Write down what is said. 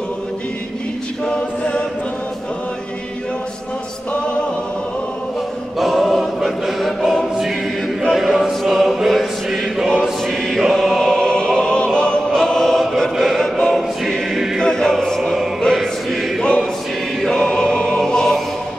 Тоді нічка темна та і ясна стала, над вертепом зірка ясна весь світ осіяла, над вертепом зірка ясна весь світ осіяла.